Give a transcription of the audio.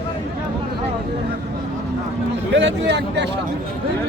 ফেলে দিলে 100।